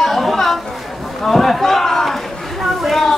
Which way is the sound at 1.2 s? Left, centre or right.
Centre.